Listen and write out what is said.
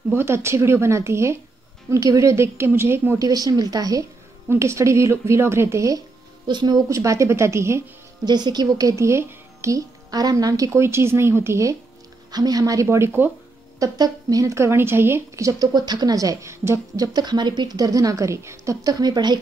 बहुत अच्छे वीडियो बनाती है। उनके वीडियो देख के मुझे एक मोटिवेशन मिलता है। उनके स्टडी व्लॉग रहते हैं, उसमें वो कुछ बातें बताती है, जैसे कि वो कहती है कि आराम नाम की कोई चीज़ नहीं होती है। हमें हमारी बॉडी को तब तक मेहनत करवानी चाहिए कि जब तक वो थक ना जाए, जब तक हमारी पीठ दर्द ना करे, तब तक हमें पढ़ाई।